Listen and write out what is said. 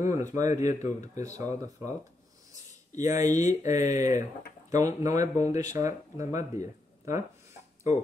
A maioria do pessoal da flauta. E aí, então não é bom deixar na madeira, tá?